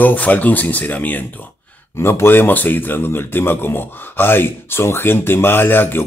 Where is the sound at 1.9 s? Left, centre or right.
Left.